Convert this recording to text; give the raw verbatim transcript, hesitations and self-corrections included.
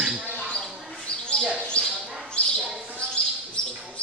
Yes.